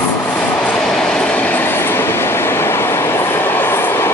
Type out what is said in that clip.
(no speech)